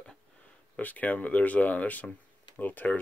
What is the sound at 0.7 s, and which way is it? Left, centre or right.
Speech, left.